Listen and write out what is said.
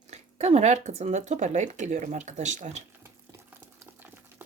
Kamera arkasında toparlayıp geliyorum arkadaşlar.